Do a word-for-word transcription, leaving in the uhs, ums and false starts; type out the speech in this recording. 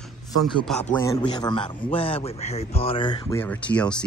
Funko Pop Land, we have our Madame Web, we have our Harry Potter, we have our T L C.